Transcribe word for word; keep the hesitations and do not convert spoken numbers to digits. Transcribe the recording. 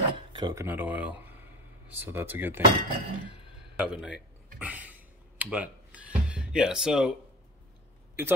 coconut oil. So that's a good thing. Have a night. But yeah, so it's